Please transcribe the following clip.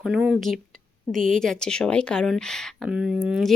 এখনও গিফট দিয়েই যাচ্ছে সবাই, কারণ। যে।